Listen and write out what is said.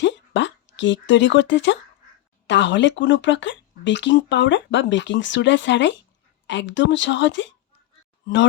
বা কেক তৈরি করতে চাও, তাহলে কোনো প্রকার বেকিং পাউডার বা বেকিং সোডা ছাড়াই একদম সহজে।